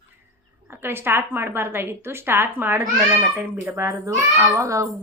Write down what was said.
ಆ ಕಡೆ start ಮಾಡಬಾರ್ದಾಗಿತ್ತು. Start ಮಾಡಿದ್ಮೇಲೆ ಮತ್ತೆ ಬಿಡಬಾರ್ದು. ಆವಾಗ.